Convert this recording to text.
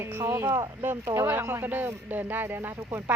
เขาก็เริ่มโตแล้วเขาก็เริ่มเดินได้แล้วนะทุกคนไป